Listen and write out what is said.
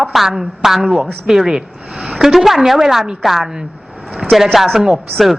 ปางหลวงสปิริตคือทุกวันนี้เวลามีการ เจรจาสงบศึก